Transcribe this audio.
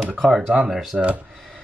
The cards on there, so.